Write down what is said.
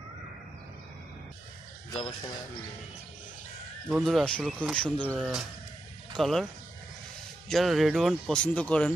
যাবার সময় আমি বন্ধুরা, আসলে খুবই সুন্দর কালার। যারা রেড ওয়ান পছন্দ করেন।